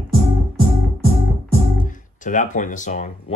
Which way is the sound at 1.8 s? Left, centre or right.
Left.